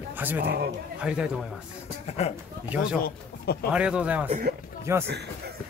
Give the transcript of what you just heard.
初めて入りたいと思います。行きましょう。ありがとうございます。行きます。